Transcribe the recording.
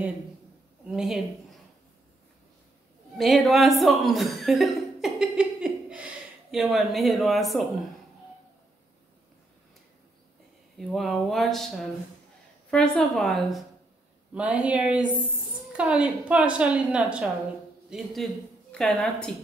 Head want something. Yeah man, my head want something. You want to wash, and first of all, my hair is, call it partially natural. It did kind of thick.